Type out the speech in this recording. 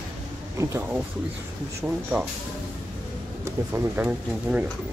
Und der Aufzug ist schon da. Hier fahren wir damit den Himmel.